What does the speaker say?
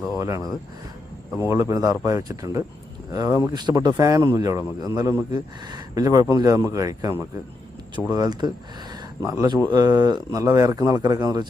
ഓലാണത്. മുകളിൽ പിന്നെ ദാർപ്പായ വെച്ചിട്ടുണ്ട്. അത് നമുക്ക് ഇഷ്ടപ്പെട്ട ഫാനൊന്നുമില്ല അവിടെ നമുക്ക്. എന്നാലും നമുക്ക് വലിയ കുഴപ്പമൊന്നുമില്ല, നമുക്ക് കഴിക്കാം. നമുക്ക് ചൂട് കാലത്ത് നല്ല വേർക്കുന്ന ആൾക്കാരൊക്കെ.